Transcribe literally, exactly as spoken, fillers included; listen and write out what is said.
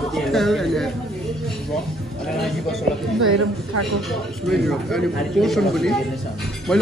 Hell and hell. ल हेरौँ खाएको। It's really rough. अनि पोर्सन पनि। मैले।